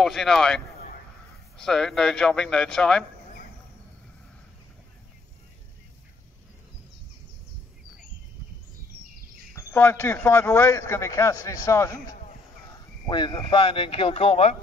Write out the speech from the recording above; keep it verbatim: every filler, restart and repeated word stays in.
Forty-nine. So no jumping, no time. Five two five away, it's going to be Cassidy Sargent with Found in Kilcormac.